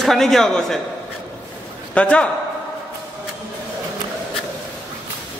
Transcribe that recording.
खाने क्या होगा शायद चाचा।